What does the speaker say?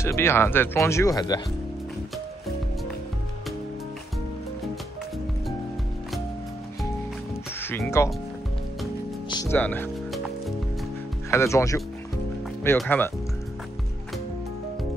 这边好像在装修，还在。寻高是这样的，还在装修，没有开门。